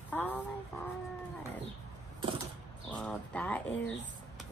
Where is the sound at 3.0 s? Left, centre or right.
Centre.